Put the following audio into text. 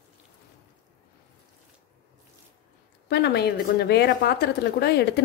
இப்போ நம்ம இது கொஞ்சம் வேறு பாத்திரத்தில் கூட எடுத்து